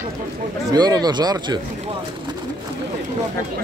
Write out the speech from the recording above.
Biorą na żarcie.